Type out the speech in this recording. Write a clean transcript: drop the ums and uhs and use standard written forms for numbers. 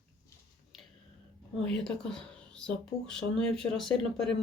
Ой, я така запухша. Ну, я вчора сильно перемогла.